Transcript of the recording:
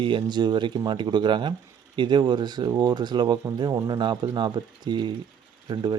5 வரைக்கும் மாட்டி கொடுக்குறாங்க. இதே ஒரு சில பக்கம் வந்து 1.40, 42.